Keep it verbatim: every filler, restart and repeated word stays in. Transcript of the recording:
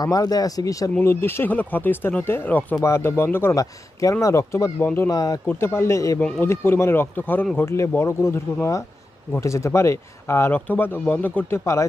আমার দেয়া চিকিৎসার মূল উদ্দেশ্যই হলো ক্ষতস্থান হতে রক্তপাত বন্ধ করা, কেননা রক্তপাত বন্ধ না করতে পারলে এবং অধিক পরিমাণে রক্তক্ষরণ ঘটলে বড় কোনো দুর্ঘটনা ঘটে যেতে পারে। আর রক্তপাত বন্ধ করতে পারাই।